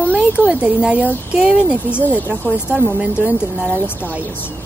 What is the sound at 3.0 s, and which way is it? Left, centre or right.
Speech, centre.